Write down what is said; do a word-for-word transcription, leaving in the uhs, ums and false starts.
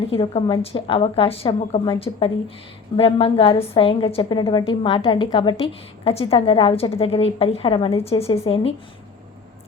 ఇది ఒక మంచి అవకాశం, ఒక మంచి పరి బ్రహ్మంగారు స్వయంగా చెప్పినటువంటి మాట అండి. కాబట్టి ఖచ్చితంగా రావి చెట్టు దగ్గర ఈ పరిహారం అనేది చేసేసేయండి.